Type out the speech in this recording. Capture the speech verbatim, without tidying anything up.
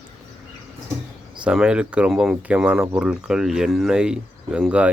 சமையலுக்கு ரொம்ப முக்கியமான பொருட்கள் எண்ணெய், வெங்காயம்.